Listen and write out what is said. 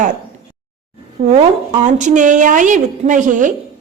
ஓம் ஆஞ்சநேயாய வித்மகே.